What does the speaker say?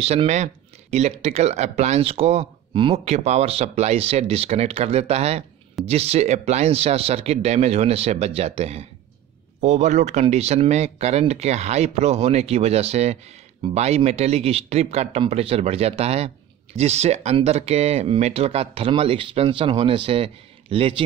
में electrical appliance को मुख्य पावर सप्लाई से डिस्कनेक्ट कर देता है, जिससे अप्लायंस या सर्किट डैमेज होने से बच जाते हैं। ओवरलोड कंडीशन में करंट के हाई फ्लो होने की वजह से by metallic strip का टेम्परेचर बढ़ जाता है, जिससे अंदर के मेटल का थर्मल एक्सपेंशन होने से लेचिंग।